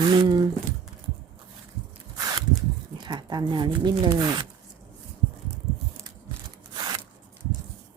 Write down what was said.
หนึ่ง นี่ค่ะ ตามแนวริบบิ้นเลย